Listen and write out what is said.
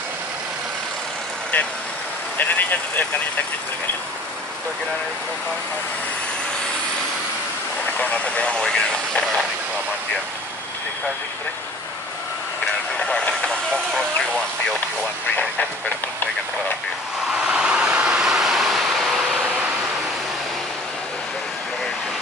Indonesia 28, continue taxi information. Corner the runway, 2561, yeah. 6563. 2561, Foxtrot 31, BOP 136, request pushback and start up.